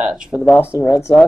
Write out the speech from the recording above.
For the Boston Red Sox.